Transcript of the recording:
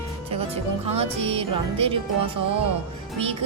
제가 지금 강아지를 안 데리고 와서 위그.